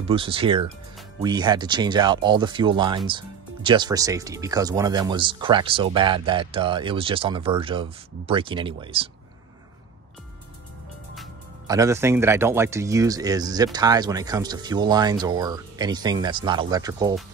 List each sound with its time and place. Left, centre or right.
0.0 s speech: centre
11.6 s speech: centre